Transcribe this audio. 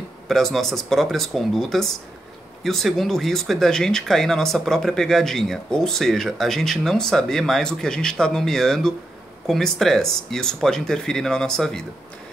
para as nossas próprias condutas. E o segundo risco é da gente cair na nossa própria pegadinha, ou seja, a gente não saber mais o que a gente está nomeando como estresse, e isso pode interferir na nossa vida.